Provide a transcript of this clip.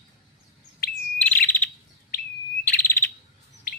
(no speech)